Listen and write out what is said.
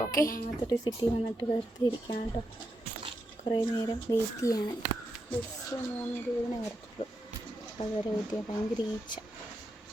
Okay, മാങ്ങാത്തൊട്ടി city വന്നിട്ട് വെറുതെ ഇരിക്കുകയാണ് കേട്ടോ. കുറേ നേരം വെയിറ്റ് ചെയ്യാണ്. ബസ് 3:20-നേ വരത്തുള്ളൂ. അപ്പോൾ അതുവരെ വെയിറ്റ് ചെയ്യാം. ഭയങ്കര ഈച്ച.